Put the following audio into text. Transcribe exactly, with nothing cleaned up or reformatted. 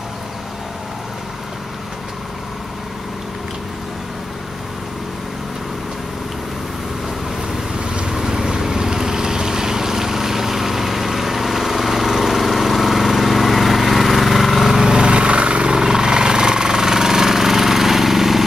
(no speech)